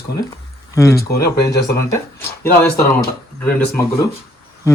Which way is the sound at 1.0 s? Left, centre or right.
Left.